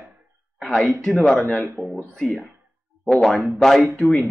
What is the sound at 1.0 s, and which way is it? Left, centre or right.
Speech, centre.